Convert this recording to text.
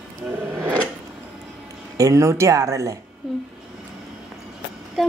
806 അല്ലേ?